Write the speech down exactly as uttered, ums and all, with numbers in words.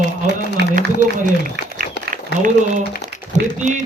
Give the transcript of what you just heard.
ಅವರನ್ನು ನಾನು ಎಂದಿಗೂ ಮರೆಯಲ್ಲ. ಅವರು ಪ್ರತಿ.